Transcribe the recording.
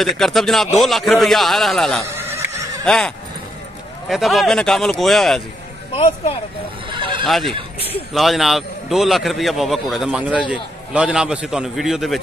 تے کرتب جناب 2 لکھ روپیہ۔ ہلا، ہلا، ہلا۔ ایہہ تاں بابے نے کم لکویا ہویا سی۔ ہاں جی، لو جناب، 2 لکھ روپیہ بابا گھوڑے دا منگدا جے۔ لو جناب، اسیں تہانوں ویڈیو دے وچ۔